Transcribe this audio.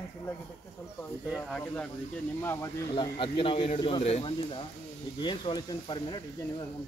ಇಲ್ಲಾಗಿದ್ದಕ್ಕೆ ಸ್ವಲ್ಪ ಈಗ ಆಗಿದಾಗ ಈಗ ನಿಮ್ಮ ಅವಧಿ ಅಲ್ಲ, ಅದಕ್ಕೆ ನಾವು ಏನು ಹಿಡಿದು ಅಂದರೆ ಬಂದಿಲ್ಲ. ಈಗ ಏನು ಸೊಲ್ಯೂಷನ್ ಪರ್ಮನೆಂಟ್ ಈಗ ನೀವು.